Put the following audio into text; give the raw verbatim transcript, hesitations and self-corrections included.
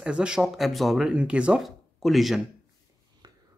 As a shock absorber in case of collision.